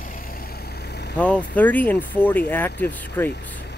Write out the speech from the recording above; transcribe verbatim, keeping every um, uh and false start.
Oh, thirty and forty active scrapes.